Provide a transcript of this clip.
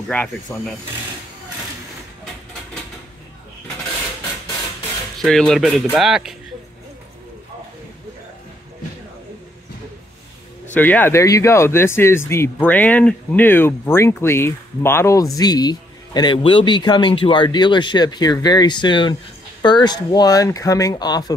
Graphics on this. Show you a little bit of the back. So yeah, there you go. This is the brand new Brinkley Model Z, and it will be coming to our dealership here very soon. First one coming off of